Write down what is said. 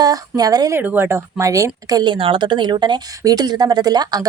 ഞവരയില എടുക്കുക കേട്ടോ. മഴയും ഒക്കെ അല്ലേ, നാളെ തൊട്ട് നീലൂട്ടനെ വീട്ടിലിരുത്താൻ പറ്റത്തില്ല.